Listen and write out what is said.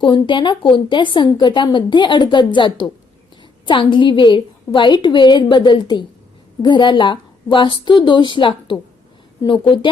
कोणत्या ना कोणत्या संकटामध्ये अडकत जातो. चांगली वेळ वाईट वेळेत बदलते. घराला वास्तुदोष लागतो. नको त्या.